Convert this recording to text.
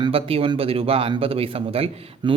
59 രൂപ 50 പൈസ മുതൽ.